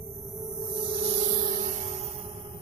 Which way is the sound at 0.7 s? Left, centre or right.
Right.